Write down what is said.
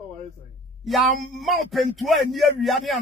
Yɛama wo pentoa ani awia ne.